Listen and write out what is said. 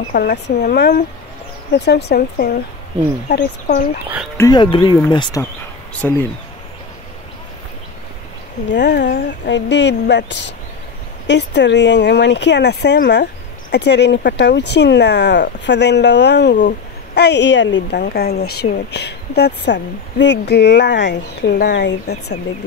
Call na simu ya mama, the same same thing. I respond. Do you agree you messed up, Celine? Yeah, I did, but history yenye Mwaniki anasema ati alinipata uchi na father-in-law wangu, ai, hiyo alidanganya, sure. That's a big lie, lie. That's a big